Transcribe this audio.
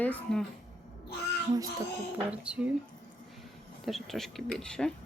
Приблизно ось таку порцію, теж трошки більше.